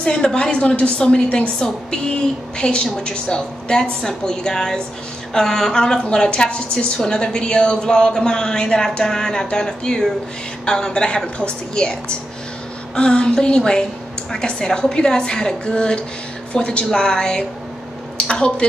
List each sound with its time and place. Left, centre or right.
0.0 s a woman's voice: centre